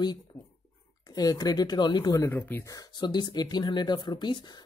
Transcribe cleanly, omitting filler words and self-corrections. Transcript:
We credited only 200 rupees. So this 1800 of rupees.